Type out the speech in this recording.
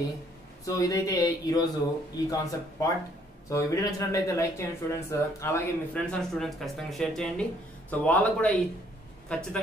So ఇదైతే ఈరోజు ఈ concept part. So ఈ వీడియో నచ్చినట్లయితే లైక్ చేయండి స్టూడెంట్స్, అలాగే మీ friends and students ఖచ్చితంగా షేర్ చేయండి. సో వాళ్ళకు కూడా ఈ ఖచ్చితంగా.